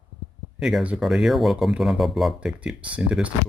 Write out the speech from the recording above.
Hey guys, Ricardo here. Welcome to another Blog Tech Tips. In today's tutorial,